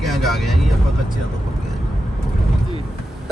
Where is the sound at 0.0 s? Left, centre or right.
Centre.